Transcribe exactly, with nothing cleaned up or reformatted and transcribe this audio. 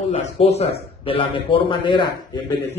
Las cosas de la mejor manera en beneficio.